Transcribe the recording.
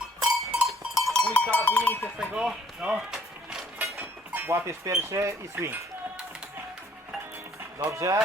Dwójka, bujnięcie z tego, no. Łapiesz pierwsze i swing. Dobrze.